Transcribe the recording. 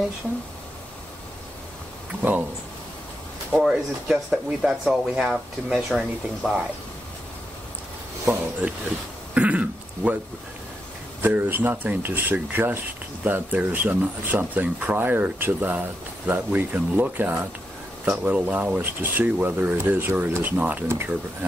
Well, or is it just that that's all we have to measure anything by? Well, there is nothing to suggest that there's something prior to that that we can look at that would allow us to see whether it is or it is not